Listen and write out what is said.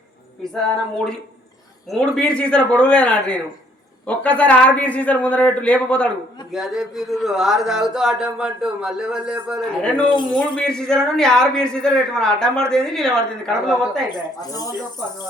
పిసాన మూడు బీర్ సీసాలు పొడవులేనా నేను ఒక్కసారి 6 బీర్ సీసాలు ముందర పెట్టు లేకపోతాడు. గదే పీరులు ఆరు తాగుతూ అడ్డం పంటు మళ్ళీ మళ్ళీ. అరే నువ్వు 3 బీర్ సీసాలు నీ 6 బీర్ సీసాలు పెట్టు, మన అడ్డం పడుతుంది నీళ్ళు పడుతుంది కడుపులో వస్తాయి.